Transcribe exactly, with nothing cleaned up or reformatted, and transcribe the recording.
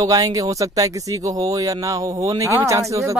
लोग आएंगे, हो सकता है किसी को हो या ना हो, होने के भी चांसेस हो सकते।